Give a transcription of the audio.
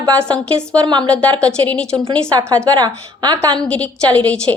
બાદ શંખેશ્વર મામલતદાર કચેરીની ચૂંટણી શાખા દ્વારા આ કામગીરી ચાલી રહી છે.